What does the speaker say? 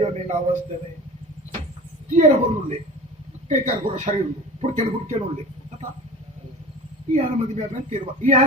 ನಿನ್ನ ಅವಸ್ಥೆನೆ ತೀರ ಬರುಳ್ಳೆ ಕೈಕಾಲು ಕೂಡ ಸರಿ ಉಂಟು, ಪುಡ್ಕೆನು ಪುಡ್ಕೆನು ಉಳ್ಳೆ ಅತ್ತ. ಈ ಯಾರ ಮದುವೆ ತೀರುವ ಈ.